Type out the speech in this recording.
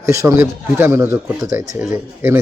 এর সঙ্গে ভিটামিনও যোগ করতে চাইছে, এই যে।